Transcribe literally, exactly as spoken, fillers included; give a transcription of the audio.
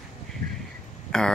All